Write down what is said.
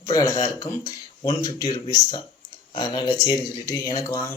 அழகாக இருக்கும். 150 ருபீஸ் தான். அதனால் சரின்னு சொல்லிட்டு எனக்கு வாங்க.